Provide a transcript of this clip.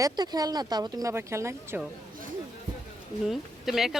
এত খেলনা, তারপর তুমি আবার খেলনা কিনছো? তুমি।